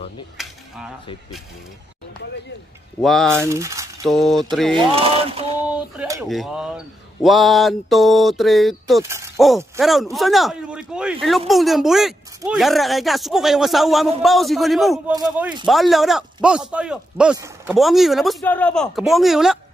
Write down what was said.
1, 2, 3. 1, 2, 3, ayo. Okay. 1. 1, 2, 3, 2. Oh, karon unsa na? Ay, mo ko. Ilubong din buhi. Gara kay ka, suko kayong asawa mo, bawo si nimo. Bahala ka na. Boss. Boss, kabuangi wala, boss. Sigara ba? Kabuangi wala.